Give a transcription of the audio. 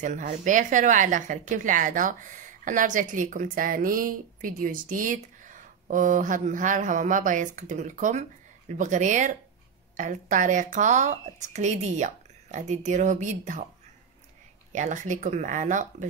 النهار بخير وعلى خير كيف العادة. أنا رجعت لكم تاني فيديو جديد، وهذا النهار ماما باغية تقدم لكم البغرير على الطريقة التقليدية، غادي ديروه بيدها. يلا خليكم معنا.